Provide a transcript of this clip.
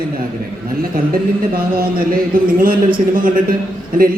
എന്റെ ആഗ്രഹം. നല്ല കണ്ടന്റിന്റെ ഭാഗമാവുന്നല്ലേ. ഇപ്പം നിങ്ങൾ തന്നെ ഒരു സിനിമ കണ്ടിട്ട് എന്റെ.